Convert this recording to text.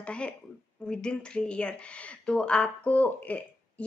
है with in 3 year. तो आपको।